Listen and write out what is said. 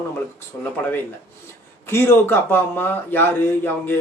நம்மளுக்கு சொல்லப்படவே இல்லை. ஹீரோவுக்கு அப்பா அம்மா யாரு, அவங்க